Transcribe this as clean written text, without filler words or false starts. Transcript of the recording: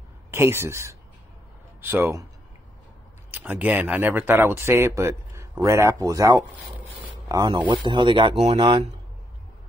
Cases. So, again, I never thought I would say it, but Red Apple is out. I don't know what the hell they got going on.